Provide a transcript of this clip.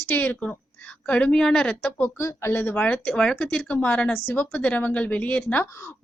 இருக்கணும். கடுமையான இரத்தப்போக்கு அல்லது வழக்கத்திற்கு மாறான சிவப்பு திரவங்கள் வெளியேறினா.